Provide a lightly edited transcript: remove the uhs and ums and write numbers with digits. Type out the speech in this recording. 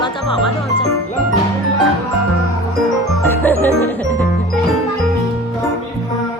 เราจะบอกว่าดวงจันทร์